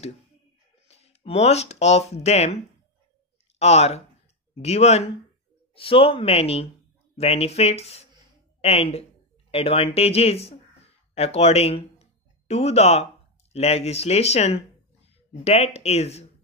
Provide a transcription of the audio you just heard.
Most of them are given so many benefits and advantages according to the legislation that is